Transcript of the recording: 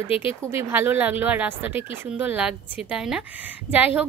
দেখে খুবই ভালো লাগলো। আর রাস্তাটা কি সুন্দর লাগছে, তাই না? যাই হোক।